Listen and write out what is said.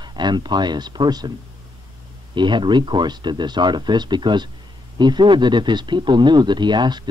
and pious person. He had recourse to this artifice because he feared that if his people knew that he asked